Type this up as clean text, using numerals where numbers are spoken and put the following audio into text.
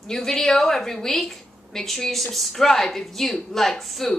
New video every week. Make sure you subscribe if you like food.